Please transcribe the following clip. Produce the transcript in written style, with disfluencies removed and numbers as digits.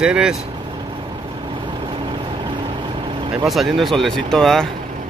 Ahí va saliendo el solecito, ¿verdad?